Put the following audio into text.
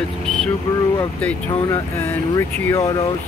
Subaru of Daytona and Ritchey Autos.